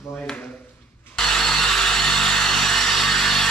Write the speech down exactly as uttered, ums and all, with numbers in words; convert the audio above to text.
Later.